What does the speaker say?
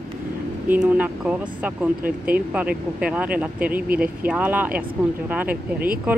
In una corsa contro il tempo a recuperare la terribile fiala e a scongiurare il pericolo.